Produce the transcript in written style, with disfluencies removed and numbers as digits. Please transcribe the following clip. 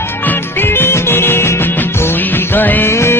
ওই গায়ে।